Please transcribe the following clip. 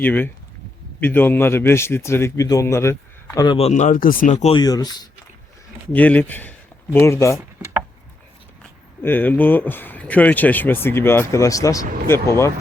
Gibi bidonları, 5 litrelik bidonları arabanın arkasına koyuyoruz. Gelip burada bu köy çeşmesi gibi arkadaşlar depo var.